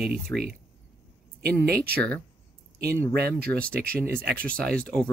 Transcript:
In nature, in rem jurisdiction is exercised over